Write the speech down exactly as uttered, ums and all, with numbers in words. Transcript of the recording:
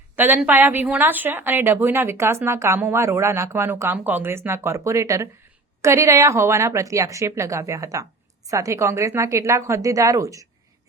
તદ્દન પાયા વિહોણા છે અને ડભોઈના વિકાસના કામોમાં રોડા નાખવાનું કામ કોંગ્રેસના કોર્પોરેટર કરી રહ્યા હોવાના પ્રત્યાક્ષેપ લગાવ્યા હતા. સાથે કોંગ્રેસના કેટલાક હોદ્દેદારો જ.